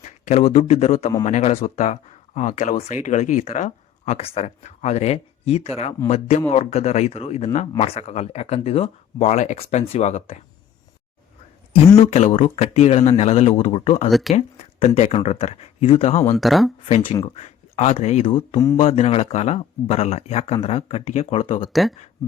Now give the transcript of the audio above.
ಕೆಲವು ದುಡ್ಡಿದ್ದರು ತಮ್ಮ ಮನೆಗಳ ಸುತ್ತ ಕೆಲವು ಸೈಟ್ಗಳಿಗೆ ಈ ಥರ ಹಾಕಿಸ್ತಾರೆ. ಆದರೆ ಈ ಥರ ಮಧ್ಯಮ ವರ್ಗದ ರೈತರು ಇದನ್ನು ಮಾಡ್ಸೋಕ್ಕಾಗಲ್ಲ, ಯಾಕಂದ್ರೆ ಇದು ಭಾಳ ಎಕ್ಸ್ಪೆನ್ಸಿವ್ ಆಗುತ್ತೆ. ಇನ್ನು ಕೆಲವರು ಕಟ್ಟಿಗೆಗಳನ್ನು ನೆಲದಲ್ಲಿ ಊದ್ಬಿಟ್ಟು ಅದಕ್ಕೆ ತಂತಿ ಹಾಕೊಂಡಿರ್ತಾರೆ. ಇದು ಸಹ ಒಂಥರ ಫೆನ್ಸಿಂಗು. ಆದರೆ ಇದು ತುಂಬ ದಿನಗಳ ಕಾಲ ಬರಲ್ಲ, ಯಾಕಂದ್ರೆ ಕಟ್ಟಿಗೆ ಕೊಳ್ತೋಗುತ್ತೆ.